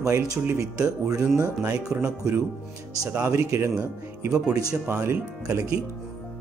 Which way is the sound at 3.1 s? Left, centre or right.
Right.